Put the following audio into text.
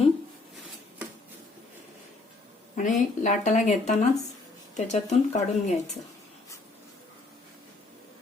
आणि लाटायला घेतानाच त्याच्यातून काढून घ्यायचं.